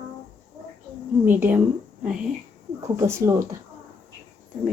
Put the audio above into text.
Medium आहे, खूपच slow होता. तर.